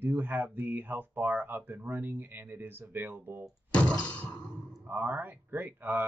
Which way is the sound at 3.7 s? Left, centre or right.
Left.